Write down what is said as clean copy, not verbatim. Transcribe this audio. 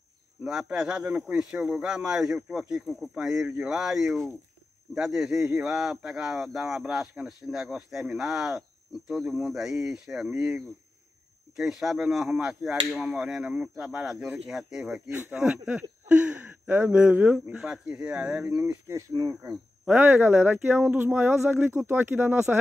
Apesar de eu não conhecer o lugar, mas eu estou aqui com um companheiro de lá e eu ainda desejo ir lá, pegar, dar um abraço quando esse negócio terminar, em todo mundo aí, ser amigo. Quem sabe eu não arrumar aqui aí uma morena muito trabalhadora que já teve aqui, então. É mesmo, viu? Me batizei a ela e não me esqueço nunca. Olha aí, galera, aqui é um dos maiores agricultores aqui da nossa